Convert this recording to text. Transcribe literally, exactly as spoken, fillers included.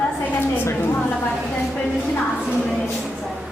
Second year వాళ్ళ భర్త చనిపోయిన నుంచి నా ఆశ్రమంలో చేస్తుంది సార్.